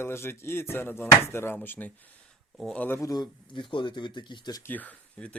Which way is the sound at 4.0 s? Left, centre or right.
Left.